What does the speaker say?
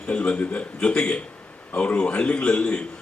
ಬಂದಿದೆ. ಜೊತೆಗೆ ಅವರು ಹಳ್ಳಿಗಳಲ್ಲಿ.